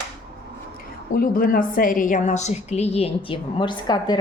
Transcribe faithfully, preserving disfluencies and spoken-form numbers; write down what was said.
Улюблена серія наших клієнтів — морська.